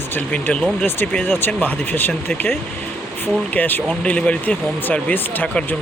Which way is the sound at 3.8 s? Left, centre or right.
Left.